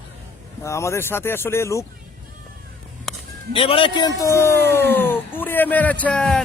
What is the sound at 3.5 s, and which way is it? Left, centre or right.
A man's voice, left.